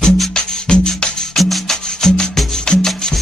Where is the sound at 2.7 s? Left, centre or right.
Left.